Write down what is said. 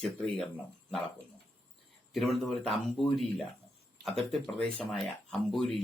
ചിത്രീകരണം നടക്കുന്നു. തിരുവനന്തപുരത്ത് അമ്പൂരിയിലാണ്, അതിർത്തി പ്രദേശമായ അമ്പൂരിയിൽ.